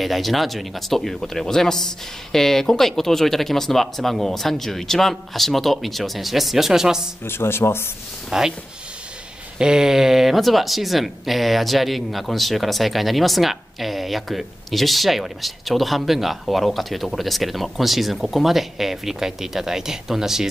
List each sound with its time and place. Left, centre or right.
0.0 s speech: centre
7.2 s speech: left
8.3 s speech: centre
9.6 s speech: centre